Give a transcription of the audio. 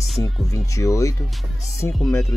5,28, 5,5 metros.